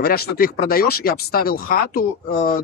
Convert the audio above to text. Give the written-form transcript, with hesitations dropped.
Говорят, что ты их продаешь и обставил хату.